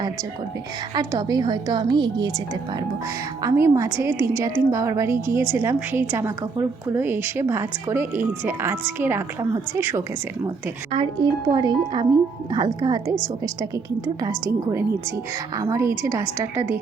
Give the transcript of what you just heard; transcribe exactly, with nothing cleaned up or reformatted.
সাহায্য করবে, আর তবেই হয়তো আমি এগিয়ে যেতে পারবো। আমি মাঝে তিন চার দিন বাবার বাড়ি গিয়েছিলাম, সেই জামা কাপড়গুলো এসে ভাঁজ করে এই যে আজকে রাখলাম হচ্ছে শোকেসের মধ্যে। আর এরপরেই আমি হালকা হাতে শোকেসটাকে কিন্তু ডাস্টিং করে নিচ্ছি। আমার এই যে ডাস্টারটা।